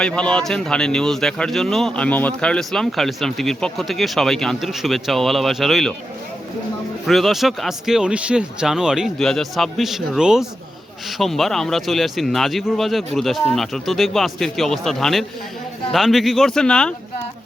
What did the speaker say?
ভালো আছেন। ধানের নিউজ দেখার জন্য আমি মোহাম্মদ খায়রুল ইসলাম, খায়রুল ইসলাম টিভির পক্ষ থেকে সবাইকে আন্তরিক শুভেচ্ছা ও ভালোবাসা রইল। প্রিয় দর্শক, আজকে 19শে জানুয়ারি 2026 রোজ সোমবার আমরা চলে আসছি নাজিরপুর বাজার, গুরুদাসপুর, নাটোর। তো দেখবো আজকের কি অবস্থা ধানের। ধান বিক্রি করছেন না?